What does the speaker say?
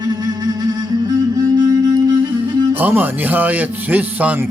Ama nihayetsiz sanki.